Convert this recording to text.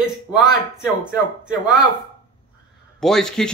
It's 1 0 0 0. Boys Kitchen.